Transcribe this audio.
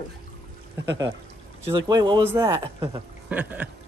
She's like, wait, what was that?